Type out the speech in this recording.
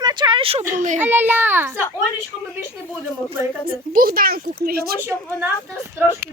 Означає, що були. Аля-ля. Все, Олечку ми більш не будемо кликати. Богданку клич. Тому що вона в нас трошки.